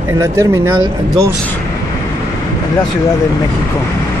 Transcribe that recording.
En la Terminal 2, en la Ciudad de México.